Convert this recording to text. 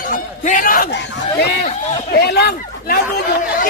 เทลง เทลง แล้วมือหยุม